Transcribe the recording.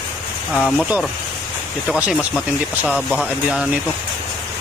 Motor. Ito kasi mas matindi pa sa baha ang dinaanan nito.